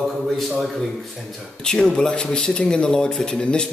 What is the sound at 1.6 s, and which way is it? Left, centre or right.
Speech, centre.